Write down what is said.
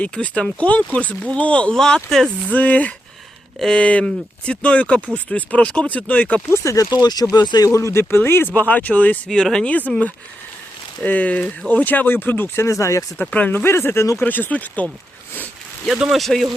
Якийсь там конкурс було лате з цвітною капустою, з порошком цвітної капусти, для того, щоб оце його люди пили і збагачували свій організм овочевою продукцією. Я не знаю, як це так правильно виразити, ну, коротше, суть в тому. Я думаю, що його.